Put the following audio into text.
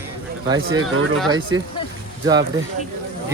ભાઈ છે, ગૌરવભાઈ છે. જો આપણે.